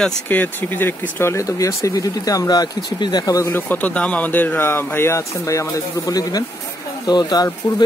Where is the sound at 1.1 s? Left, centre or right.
Left.